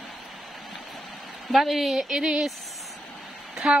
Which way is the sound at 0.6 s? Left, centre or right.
Centre.